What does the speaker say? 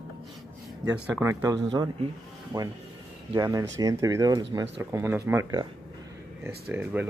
Ya está conectado el sensor y bueno, ya en el siguiente video les muestro cómo nos marca el.